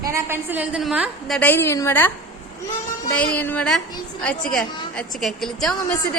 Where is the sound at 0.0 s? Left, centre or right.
Centre.